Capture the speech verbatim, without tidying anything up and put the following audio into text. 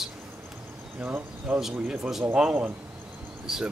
You know, that was, we, it was a long one. So.